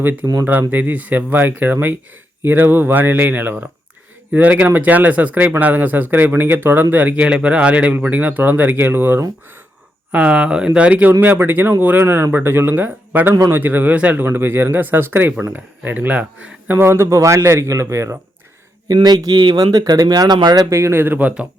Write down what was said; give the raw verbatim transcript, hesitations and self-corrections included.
இருபத்தி மூன்றாம் தேதி செவ்வாய்க்கிழமை இரவு வானிலை நிலவரம். இது வரைக்கும் நம்ம சேனலை சப்ஸ்கிரைப் பண்ணாதவங்க சப்ஸ்கிரைப் பண்ணிங்க. தொடர்ந்து அறிக்கைகளை பெற ஆல் எனேபிள் பண்ணிங்கன்னா தொடர்ந்து அறிக்கைகள் வரும். இந்த அறிக்கை உண்மையாக பட்டுச்சுன்னா உங்கள் உறவினர் நண்பர்கிட்ட சொல்லுங்கள். பட்டன் ஃபோன் வச்சுருக்க விவசாயிகிட்ட கொண்டு போய் சேருங்க. சப்ஸ்கிரைப் பண்ணுங்கள். ரைட்டுங்களா? நம்ம வந்து இப்போ வானிலை அறிக்கைக்குள்ளே போயிடுறோம். இன்றைக்கி வந்து கடுமையான மழை பெய்யும்னு எதிர்பார்த்தோம்.